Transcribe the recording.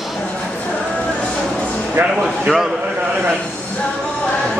You're on.